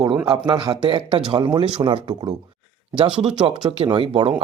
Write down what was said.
করুন আপনার হাতে একটা ঝলমলে সোনার টুকরো, যা শুধু চকচকে নয় বরং।